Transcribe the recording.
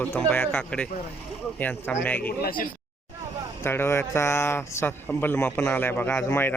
गौतमभैया काकडे यांचा मॅगी. तडव्याचा बलमा पण आलाय बघा आज मैदान.